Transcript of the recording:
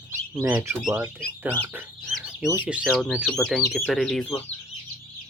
Не чубате. Так. І ось іще одне чубатеньке перелізло.